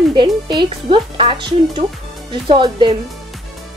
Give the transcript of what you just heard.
And then take swift action to resolve them.